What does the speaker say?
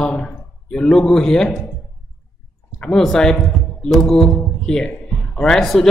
your logo here. I'm going to type logo here. All right, so